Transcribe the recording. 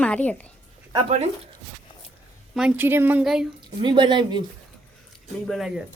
મારી હતી. આ પડી. મંચુરિયન મંગાવ્યું. મેં બનાવી, મેં બનાવી.